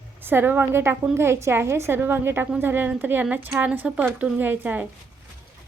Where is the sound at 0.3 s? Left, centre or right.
Right.